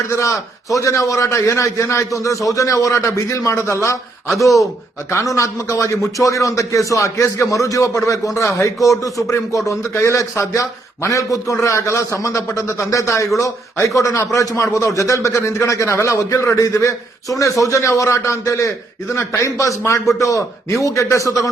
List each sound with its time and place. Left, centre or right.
0.2 s a man's voice: left
5.1 s a man's voice: left